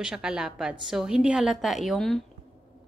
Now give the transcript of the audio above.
Siya kalapad. So, hindi halata yung